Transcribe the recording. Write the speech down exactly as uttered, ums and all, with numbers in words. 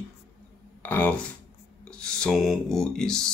Have someone who is.